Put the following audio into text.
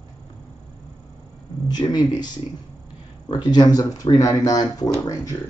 Jimmy Vesey. Rookie gems out of 399 for the Rangers.